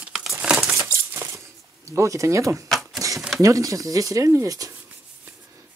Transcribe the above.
Иголки-то нету. Мне вот интересно, здесь реально есть?